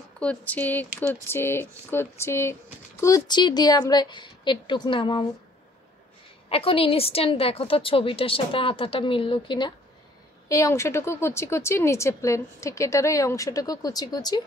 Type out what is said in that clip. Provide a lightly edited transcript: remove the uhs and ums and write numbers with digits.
কুচি কুচি কুচি কুচি দিয়ে আমরা একটুক নামাবো। এখন ইনস্ট্যান্ট দেখো তো ছবিটার সাথে হাতাটা মিলল কিনা। এই অংশটুকু কুচি কুচি, নিচে প্লেন, ঠিক এটারও এই অংশটুকু কুচি কুচি।